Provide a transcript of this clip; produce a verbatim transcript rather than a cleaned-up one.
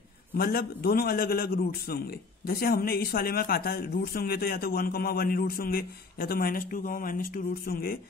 मतलब दोनों अलग अलग रूट्स होंगे। जैसे हमने इस वाले में कहा था रूट्स होंगे तो या तो one comma one ही रूट्स होंगे या तो minus two comma minus two roots होंगे।